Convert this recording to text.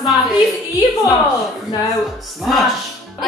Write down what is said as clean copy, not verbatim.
Smash. He's evil. Smash. No. Smash.